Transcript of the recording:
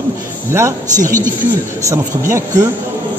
Là, c'est ridicule. Ça montre bien que